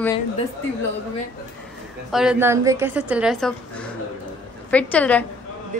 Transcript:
में, दस्ती व्लॉग में। और अदनान भाई कैसे चल रहा है सब? फिट चल रहा है?